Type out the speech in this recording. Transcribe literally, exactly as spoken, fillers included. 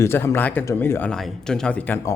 รือจะทำร้ายกันจนไม่เหลืออะไร จนชาวราศีกันย์ออก